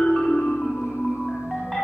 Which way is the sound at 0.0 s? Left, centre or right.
Centre.